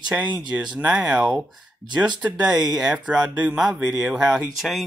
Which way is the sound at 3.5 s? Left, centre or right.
Centre.